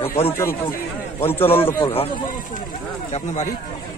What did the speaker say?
পঞ্চানন্দ প্রধান। আপনার বাড়ি?